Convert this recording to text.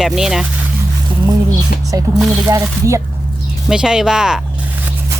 แบบนี้นะ ถุงมือดิใส่ถุงมือเลยยาจะเดียด ไม่ใช่ว่า